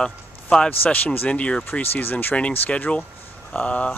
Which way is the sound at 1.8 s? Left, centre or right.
Left.